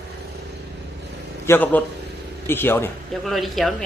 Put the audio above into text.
เกี่ยวกับรถอีเขียวเนี่ย เดี๋ยวก็เลยดีเขียว